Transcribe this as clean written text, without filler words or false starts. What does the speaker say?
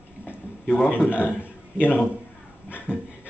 You're welcome to. You know.